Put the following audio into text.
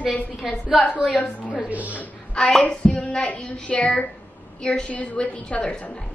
This because we got scoliosis because we were. I assume that you share your shoes with each other sometimes.